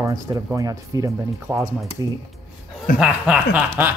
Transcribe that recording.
Instead of going out to feed him, then he claws my feet.